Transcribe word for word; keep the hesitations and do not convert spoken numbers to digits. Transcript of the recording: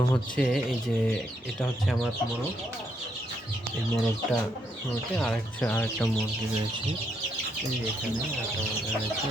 হচ্ছে এই যে এটা হচ্ছে আমার মোরগ, এই মোরগটা আরেকটা আরেকটা মুরগি রয়েছে, এই এখানে আরেকটা মুরগি রয়েছে।